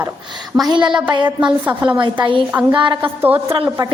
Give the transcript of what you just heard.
మహిళల ప్రయత్నాలు సఫలమవుతాయి. అంగారక స్తోత్రాలు.